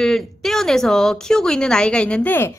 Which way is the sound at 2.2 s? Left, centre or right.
Left.